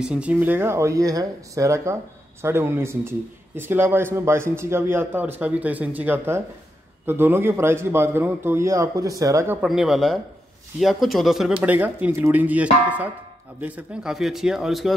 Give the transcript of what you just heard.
इंची मिलेगा और ये है सेरा का 19.5 इंची। इसके अलावा इसमें 22 इंची का भी आता है और इसका भी 23 इंची का आता है। तो दोनों की प्राइस की बात करूँ तो ये आपको जो सेरा का पड़ने वाला है ये आपको 1400 रुपये पड़ेगा इंक्लूडिंग GST के साथ। आप देख सकते हैं काफ़ी अच्छी है। और इसके बाद।